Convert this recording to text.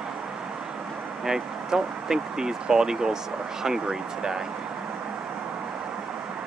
I don't think these bald eagles are hungry today.